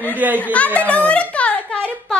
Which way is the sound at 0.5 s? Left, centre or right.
Centre.